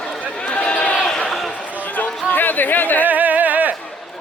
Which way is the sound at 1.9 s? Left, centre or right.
Left.